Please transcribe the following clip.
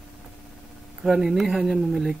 Kran ini hanya memiliki